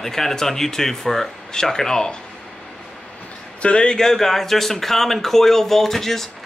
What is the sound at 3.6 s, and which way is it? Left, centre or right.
Speech, left.